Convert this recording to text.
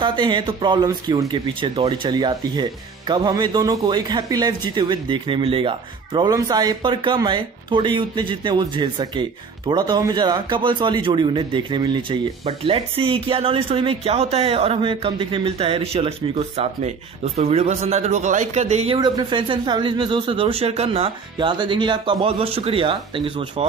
आते हैं तो प्रॉब्लम्स की उनके पीछे दौड़ी चली आती है। कब हमें दोनों को एक हैप्पी लाइफ जीते हुए देखने मिलेगा। प्रॉब्लम्स आए पर कम आए, थोड़े ही उतने जितने वो झेल सके। थोड़ा तो हमें जरा कपल्स वाली जोड़ी उन्हें देखने मिलनी चाहिए। But let's see कि आने वाली स्टोरी में क्या होता है और हमें कम देखने मिलता है ऋषि और लक्ष्मी को साथ में। दोस्तों वीडियो पसंद आए तो वीडियो को लाइक कर दे, ये वीडियो अपने friends and families में जरूर से जरूर शेयर करना। यहाँ तक देखने के लिए आपका बहुत बहुत शुक्रिया। Thank you so much for.